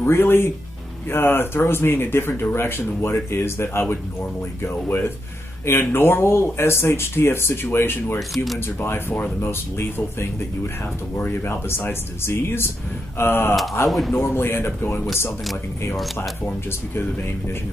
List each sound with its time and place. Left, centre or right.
0.0 s speech: left
11.1 s speech: left
13.8 s speech: centre
14.1 s speech: left
16.2 s speech: left